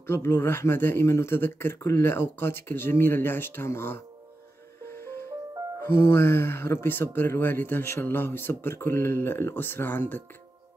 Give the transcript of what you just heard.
اطلب له الرحمة دائما وتذكر كل أوقاتك الجميلة اللي عشتها معاه. هو ربي يصبر الوالدة إن شاء الله ويصبر كل الأسرة عندك.